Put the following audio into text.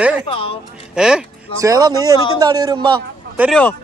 ശ്വേത, നീ എനിക്കെന്താണ് ഒരു ഉമ്മ തരുമോ?